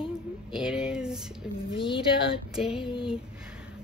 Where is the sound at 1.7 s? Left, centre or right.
Left.